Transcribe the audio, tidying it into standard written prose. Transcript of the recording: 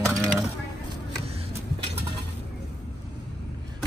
Yeah.